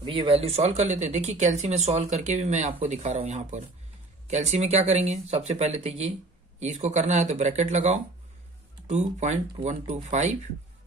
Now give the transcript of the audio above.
अभी ये value solve कर लेते हैं। देखिए कैल्सी में सॉल्व करके भी मैं आपको दिखा रहा हूँ। यहाँ पर कैल्सी में क्या करेंगे, सबसे पहले तो ये इसको करना है तो ब्रैकेट लगाओ 2.125।